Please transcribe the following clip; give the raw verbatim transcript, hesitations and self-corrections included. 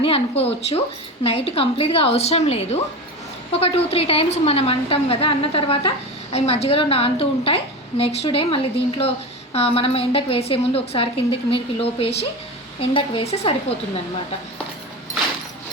అనుకోవచ్చు. నైట్ కంప్లీట్గా అవసరం లేదు. ఒక two three times మనం అంటాం కదా, అన్న తర్వాత అవి మజ్జిగలో నానుతూ ఉంటాయి. నెక్స్ట్ డే మళ్ళీ దీంట్లో మనం ఎండకు వేసే ముందు ఒకసారి కిందికి మీదకి లోపేసి ఎండకు వేస్తే సరిపోతుందన్నమాట.